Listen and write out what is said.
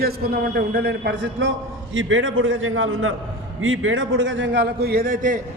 చేసుకుందామంటే ఉండలేని పరిస్థితిలో ఈ బేడ బుడగ జంగాలు ఉన్నారు. ఈ బేడ బుడగ జంగాలకు ఏదైతే